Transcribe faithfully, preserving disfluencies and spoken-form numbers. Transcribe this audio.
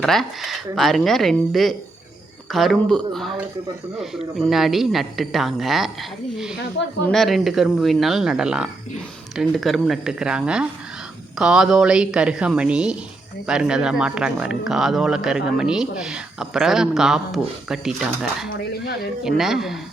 பாருங்க, ரெண்டு கரும்பு முன்னாடி நட்டுட்டாங்க. இன்னும் ரெண்டு கரும்பு வேணாலும் நடலாம். ரெண்டு கரும்பு நட்டுக்கிறாங்க. காதோலை கருகமணி பாருங்க, அதில் மாட்டுறாங்க பாருங்க. காதோலை கருகமணி, அப்புறம் காப்பு கட்டிட்டாங்க. என்ன?